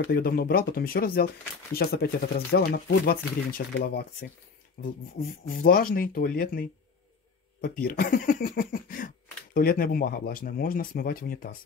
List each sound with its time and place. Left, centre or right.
0.1 s speech: left